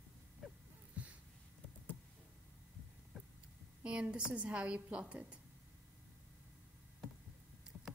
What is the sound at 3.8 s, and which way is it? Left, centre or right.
A woman's voice, centre.